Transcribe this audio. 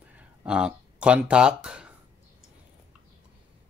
Contact.